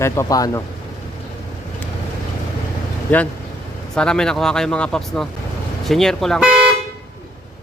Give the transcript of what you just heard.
Kahit pa paano. Yan. Sana may nakuha kayo mga paps, no. Senior ko lang.